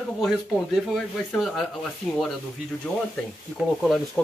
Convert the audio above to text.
Eu vou responder vai ser a senhora do vídeo de ontem, que colocou lá nos